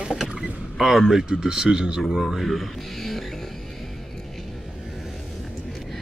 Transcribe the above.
I make the decisions around here.